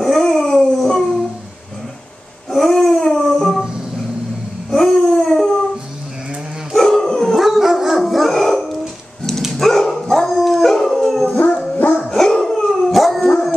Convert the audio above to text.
(no speech)